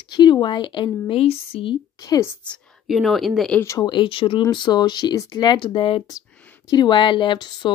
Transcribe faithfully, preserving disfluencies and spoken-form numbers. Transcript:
Kiddwaya and Meisie kissed, you know, in the H O H room. So she is glad that Kiddwaya left so.